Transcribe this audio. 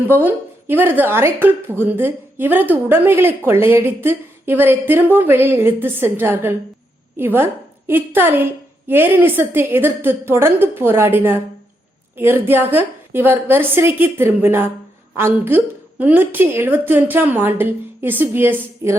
திரும்பவும் இவரது அறைக்குள் புகுந்து இவரது உடைமைகளை கொள்ளையடித்து இவரை திரும்பவும் வெளியில் இழுத்து சென்றார்கள். இவர் இத்தாலியில் ஏரியனிசத்தை எதிர்த்து தொடர்ந்து போராடினார். இறுதியாக இவர் வெர்சிலிக்கு திரும்பினார். அங்கு 371ஆம் ஆண்டில் யூசேபியஸ்.